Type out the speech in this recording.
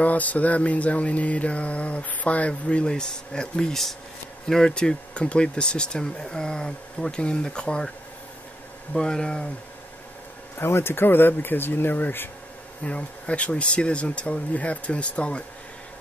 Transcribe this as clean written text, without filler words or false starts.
So that means I only need 5 relays at least in order to complete the system working in the car. But I wanted to cover that because you never, actually see this until you have to install it.